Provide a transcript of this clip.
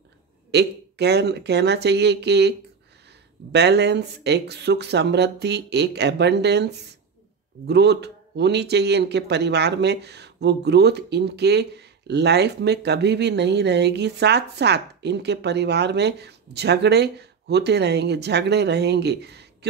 एक कहना चाहिए कि एक बैलेंस, एक सुख समृद्धि, एक एबंडेंस ग्रोथ होनी चाहिए इनके परिवार में। वो ग्रोथ इनके लाइफ में कभी भी नहीं रहेगी। साथ साथ इनके परिवार में झगड़े होते रहेंगे, झगड़े रहेंगे।